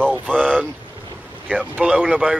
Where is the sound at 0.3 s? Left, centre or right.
Centre.